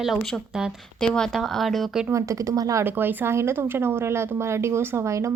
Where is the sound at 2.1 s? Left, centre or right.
Right.